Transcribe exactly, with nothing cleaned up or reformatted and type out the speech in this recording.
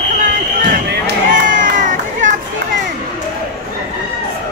Come on, come on. Yeah, good job, Steven.